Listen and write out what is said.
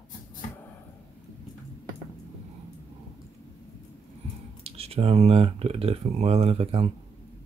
Just try and do it a different way then if I can.